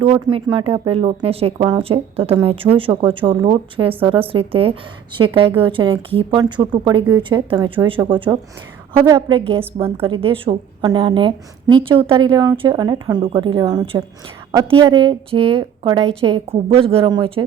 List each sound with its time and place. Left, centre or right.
0.0 s a woman's voice: right